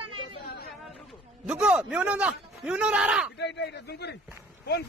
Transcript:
దుక్కు, మేము రారా.